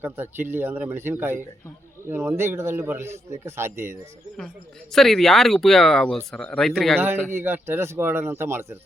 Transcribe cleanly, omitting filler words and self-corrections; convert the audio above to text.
Chilli ಅಂದರೆ ಮೆಣಸಿನಕಾಯಿ, ಇದನ್ನು ಒಂದೇ ಗಿಡದಲ್ಲಿ ಬರಲಿಕ್ಕೆ ಸಾಧ್ಯ ಇದೆ ಸರ್. ಸರ್, ಇದು ಯಾರಿಗೆ ಉಪಯೋಗ ಆಗ್ಬೋದು ಸರ್? ರೈತರಿಗೆ ಆಗುತ್ತೆ? ಉದಾಹರಣೆಗೆ ಈಗ ಟೆರೆಸ್ ಗಾರ್ಡನ್ ಅಂತ ಮಾಡ್ತಿರ್ತಾರೆ.